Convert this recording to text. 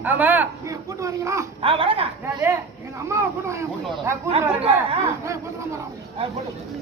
ஆமா. நீங்க கூட்டு வரீங்களா? ஆ, வரேங்க. என்னது? எங்க அம்மாவை கூட்டு வாங்க. நான் கூட்டிட்டு வரேங்க. ஏய், கூட்டு போறாங்க. ஆ, போடு.